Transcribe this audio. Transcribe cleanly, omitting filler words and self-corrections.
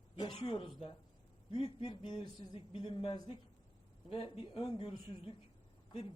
Yaşıyoruz da. Büyük bir belirsizlik, bilinmezlik ve bir öngörüsüzlük ve bir